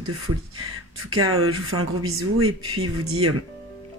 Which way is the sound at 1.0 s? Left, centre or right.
Right.